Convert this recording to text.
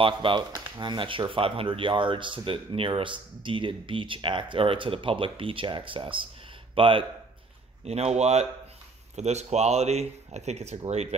About, I'm not sure, 500 yards to the nearest deeded beach act or to the public beach access. But you know what? For this quality, I think it's a great value.